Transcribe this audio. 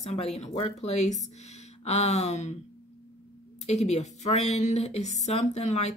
Somebody in the workplace. It could be a friend. It's something like